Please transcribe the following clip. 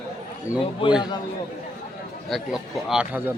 90, 1,08,000।